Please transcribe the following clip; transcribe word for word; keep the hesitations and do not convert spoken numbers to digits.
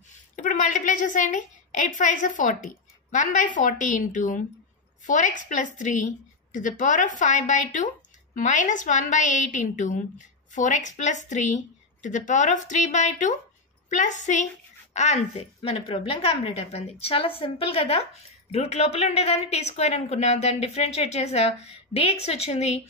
ఇప్పుడు multiply చేసేయండి. Eight five forty, one by forty into four x plus three to the power of five by two minus one by eight into four x plus three to the power of three by two plus c. అంతే, మన problem complete అయిపోయింది. చాలా simple కదా. Route లోపల ఉండేదాన్ని tea square అనుకున్నా, దాన్ని differentiate చేసా, డిఎక్స్ వచ్చింది.